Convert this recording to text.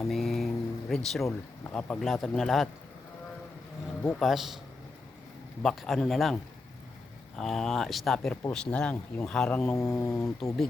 Aming ridge roll, nakapaglatag na lahat. Bukas, back ano na lang, stopper poles na lang, yung harang ng tubig.